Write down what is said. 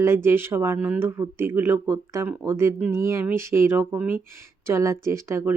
যেসব আনন্দ ফুর্তিগুলো করতাম ওদের নিয়ে আমি সেই রকমই চলার চেষ্টা করি।